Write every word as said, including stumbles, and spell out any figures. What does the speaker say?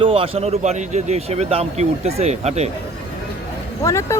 আশানুরূপ বাণিজ্য যে হিসেবে দাম কি উঠতেছে হাটে? অনেকটা।